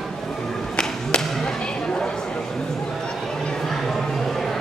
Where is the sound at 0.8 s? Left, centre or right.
Centre.